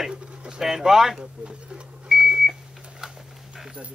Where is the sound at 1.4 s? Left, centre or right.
Right.